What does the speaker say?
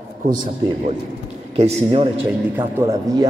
Consapevoli che il Signore ci ha indicato la via.